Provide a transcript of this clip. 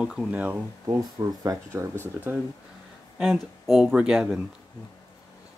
Connell, both were factory drivers at the time, and Oliver Gavin.